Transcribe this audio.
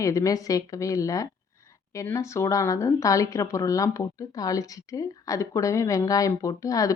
எதுவுமே சேர்க்கவே இல்லை. எண்ணெய் சூடானதும் தாளிக்கிற பொருள்லாம் போட்டு தாளிச்சிட்டு அது கூடவே வெங்காயம் போட்டு அது.